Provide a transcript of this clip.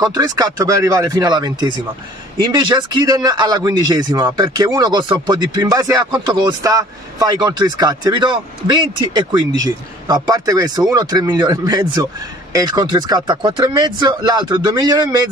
Controriscatto per arrivare fino alla 20ª. Invece a Skiden alla 15ª, perché uno costa un po' di più, in base a quanto costa fai i controriscatti, capito? 20 e 15. No, a parte questo, uno 3 milioni e mezzo e il controriscatto a 4,5, l'altro 2 milioni e mezzo.